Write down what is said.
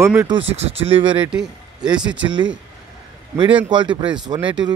Lomi 26 chilli variety, AC chilli, medium quality price 180.